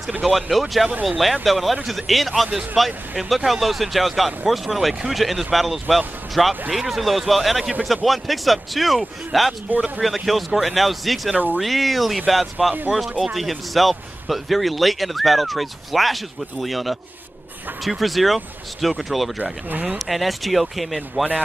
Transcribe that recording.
Going to go on. No Javelin will land though, and Electrics is in on this fight, and look how low Xin Zhao has gotten. Forced to run away. Kuja in this battle as well. Drop dangerously low as well. NIQ picks up one, picks up two. That's 4-3 on the kill score, and now Zeke's in a really bad spot. Forced ulti himself, but very late into this battle, trades flashes with the Leona. 2 for 0, still control over Dragon. And SGO came in one after.